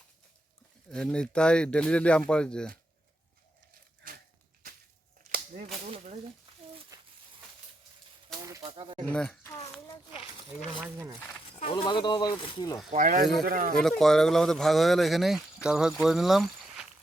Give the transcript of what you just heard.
Nitai daily daily আম পাড়ছে। না। এগুলো কয়রাগুলো আমাদের ভাগ হয়ে গেল, এখানেই চার ভাগ করে নিলাম।